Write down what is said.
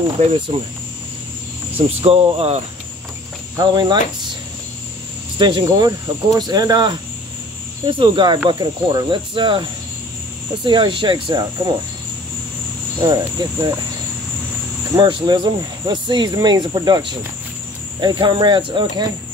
Ooh, baby, some skull Halloween lights, extension cord, of course, and this little guy, buck and a quarter. Let's see how he shakes out. Come on. All right, get that commercialism. Let's seize the means of production. Hey, comrades, okay.